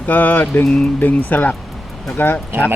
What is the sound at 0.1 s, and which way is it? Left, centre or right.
Mantra, left.